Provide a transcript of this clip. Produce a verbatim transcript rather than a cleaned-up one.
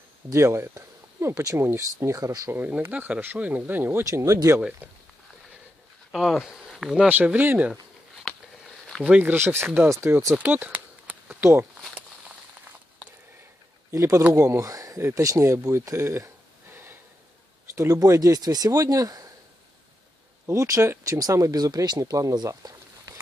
Делает. Ну, почему не, не хорошо? Иногда хорошо, иногда не очень, но делает. А в наше время в выигрыше всегда остается тот, кто, или по-другому, точнее будет, что любое действие сегодня лучше, чем самый безупречный план на завтра.